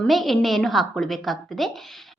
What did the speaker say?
ಒಮ್ಮೆ ಎಣ್ಣೆಯನ್ನು ಹಾಕ್ಕೊಳ್ಬೇಕಾಗ್ತದೆ.